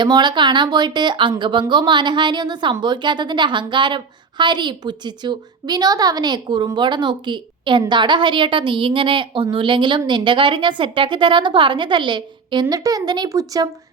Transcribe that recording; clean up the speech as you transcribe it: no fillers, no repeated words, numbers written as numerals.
മോളെ കാണാൻ പോയിട്ട് അംഗഭംഗോ മാനഹാനിയൊന്നും സംഭവിക്കാത്തതിന്റെ അഹങ്കാരം. ഹരി പുച്ഛിച്ചു. വിനോദ് അവനെ കുറുമ്പോടെ നോക്കി. എന്താടാ ഹരിയേട്ടാ നീ ഇങ്ങനെ? ഒന്നുമില്ലെങ്കിലും നിന്റെ കാര്യം ഞാൻ സെറ്റാക്കി തരാന്ന് പറഞ്ഞതല്ലേ, എന്നിട്ടും എന്തിനാ ഈ പുച്ഛം?